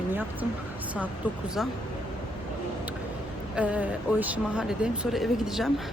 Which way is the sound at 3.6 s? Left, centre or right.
Centre.